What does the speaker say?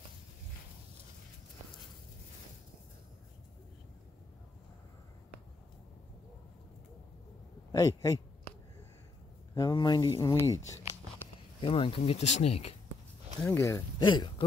Hey, hey. Never mind eating weeds. Come on, come get the snake. Come get it. There you go. Go.